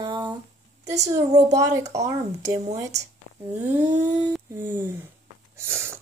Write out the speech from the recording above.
This is a robotic arm, dimwit.